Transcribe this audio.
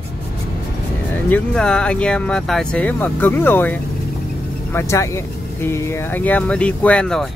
Những anh em tài xế mà cứng rồi mà chạy thì anh em mới đi quen rồi.